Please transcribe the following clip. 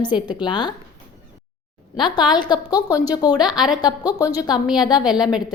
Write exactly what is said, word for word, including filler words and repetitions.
சேர்த்துக்கலாம். நான் கால் கப்புக்கும் கொஞ்சம் கூட, அரை கப்புக்கும் கொஞ்சம் கம்மியாக தான் வெல்லம் எடுத்து.